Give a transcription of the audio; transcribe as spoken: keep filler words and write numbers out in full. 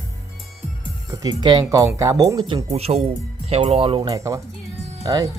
Cực kỳ keng, còn cả bốn cái chân cu su theo loa luôn này các bác. Đấy.